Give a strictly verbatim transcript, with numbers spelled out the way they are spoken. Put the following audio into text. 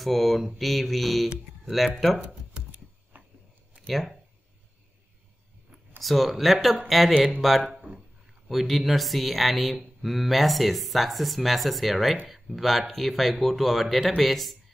Phone, T V, laptop. Yeah, so laptop added, but we did not see any message, success message here, right? But if I go to our database,